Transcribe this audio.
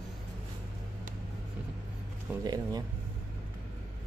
Không dễ đâu nhé.